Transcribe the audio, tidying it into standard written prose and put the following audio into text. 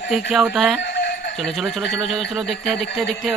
देखते हैं क्या होता है। चलो चलो चलो चलो चलो चलो, देखते हैं देखते हैं देखते हैं।